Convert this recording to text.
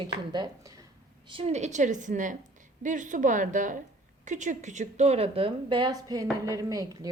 Şekilde. Şimdi içerisine bir su bardağı küçük küçük doğradığım beyaz peynirlerimi ekliyorum.